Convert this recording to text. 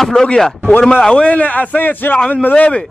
La ogyaha. War madaxweyne Asayid Sheekh Axmed Madoobe.